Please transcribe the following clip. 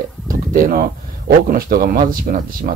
特定の多くの人が貧しくなってしま。